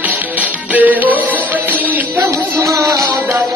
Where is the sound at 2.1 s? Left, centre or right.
Right.